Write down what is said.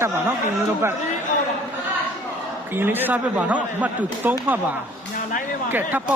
ပါနော်ကရင်လေးတို့ဘက်ကရင်လေးစားပြပါနော်အမှတ်တူ3မှတ်ပါ။ကဲထပ်ပေါက်။